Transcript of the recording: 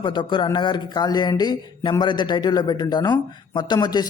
ప్రతి ఒక్కరు అన్నగారికి కాల్ చేయండి. నెంబర్ అయితే టైటిల్లో పెట్టుంటాను. మొత్తం వచ్చేసి.